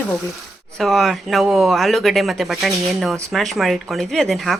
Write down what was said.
ಹೋಗಲಿ. ಸೊ ನಾವು ಆಲೂಗಡ್ಡೆ ಮತ್ತು ಬಟಾಣಿ ಏನು ಸ್ಮ್ಯಾಶ್ ಮಾಡಿ ಇಟ್ಕೊಂಡಿದ್ವಿ, ಅದನ್ನು.